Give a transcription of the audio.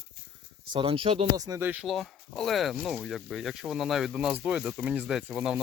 Саранча до нас не дійшла, але, ну, якби, якщо вона навіть до нас дойде, то мені здається, вона в